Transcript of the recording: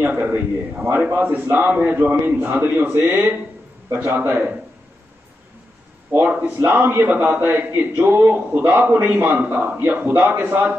कर रही है। हमारे पास इस्लाम है जो हमें इन धांधलियों से बचाता है। और इस्लाम ये बताता है कि जो खुदा को नहीं मानता या खुदा के साथ।